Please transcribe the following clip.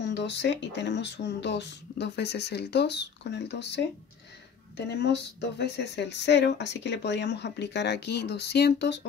Un 12 y tenemos un 2, dos veces el 2 con el 12. Tenemos dos veces el 0, así que le podríamos aplicar aquí 200.